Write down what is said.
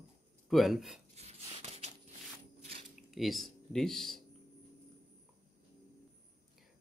12 is this.